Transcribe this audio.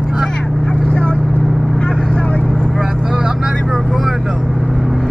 Yeah, I'm gonna show you. I'm gonna show you. Bro, I'm not even recording though.